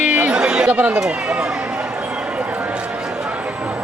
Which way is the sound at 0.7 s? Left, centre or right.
Right.